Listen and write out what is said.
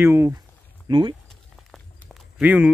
View núi. View núi.